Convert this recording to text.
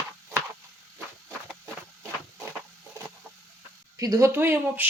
Підготуємо.